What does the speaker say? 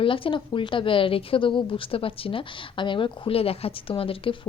লাগছে না ফুলটা রেখে দেবো বুঝতে পারছি না। আমি একবার খুলে দেখাচ্ছি তোমাদেরকে।